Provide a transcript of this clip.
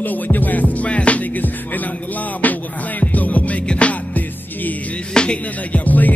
Lower your ass is grass niggas, and I'm the lawnmower, flamethrower, make it hot this year. Can't none of y'all play.